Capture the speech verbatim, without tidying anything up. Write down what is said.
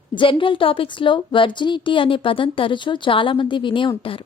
General టాపిక్స్లో virginity అనే పదం తరచూ చాలామంది వినే ఉంటారు.